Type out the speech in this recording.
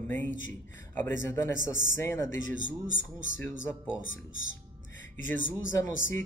Apresentando essa cena de Jesus com os seus apóstolos. E Jesus anuncia